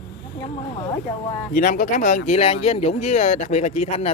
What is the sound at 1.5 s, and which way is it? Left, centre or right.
Speech, left.